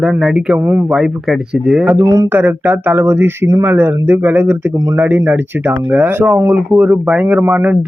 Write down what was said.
நடிக்கவும் வாய்ப்பு கிடைச்சிது. அதுவும் கரெக்டா தளபதி சினிமால இருந்து விலகிறதுக்கு முன்னாடி நடிச்சிட்டாங்க. ஸோ அவங்களுக்கு ஒரு பயங்கரமான